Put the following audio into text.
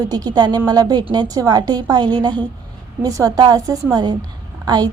होती की त्याने मला भेटण्याची वाटही पाहिली नाही. मी स्वतः असेच मरेन. आई.